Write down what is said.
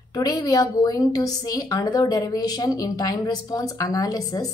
Today we are going to see another derivation in time response analysis.